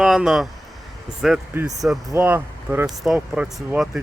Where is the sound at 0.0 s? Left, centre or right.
Centre.